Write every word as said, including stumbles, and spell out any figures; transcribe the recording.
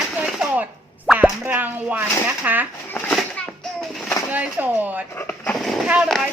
เงินสดสามรางวัลนะคะ เงินสด ห้าร้อย